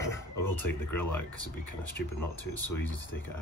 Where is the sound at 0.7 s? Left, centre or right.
Left.